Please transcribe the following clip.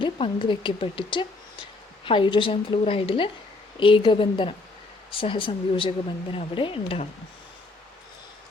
പങ്കുവെക്കപ്പെട്ടിട്ട് hydrogen ഫ്ലൂറൈഡിൽ ഏകബന്ധനം, സഹസംയോജക ബന്ധനം അവിടെ ഉണ്ടാകും.